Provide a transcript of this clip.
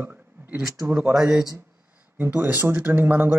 Distribute କରାଯାଇଛି, କିନ୍ତୁ SOG training ମାନଙ୍କରେ।